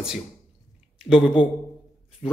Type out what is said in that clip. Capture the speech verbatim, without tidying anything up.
Dove può.